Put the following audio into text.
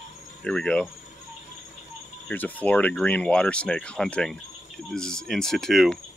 Here we go. Here's a Florida green watersnake hunting. This is in situ.